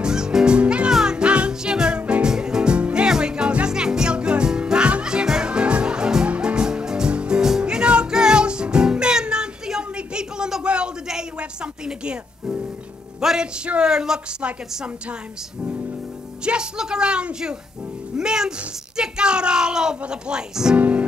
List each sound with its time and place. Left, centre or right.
0.0 s music: centre
13.2 s a sound: centre
13.7 s a woman's voice: centre
16.4 s a woman's voice: centre
20.7 s speech: right